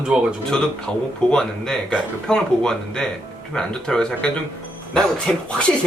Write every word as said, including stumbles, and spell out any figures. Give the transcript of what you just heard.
좋아가지고. 저도 보고, 보고 왔는데, 그러니까 그 평을 보고 왔는데 좀 안 좋더라고요. 그래서 약간 좀 난 재- 확실히.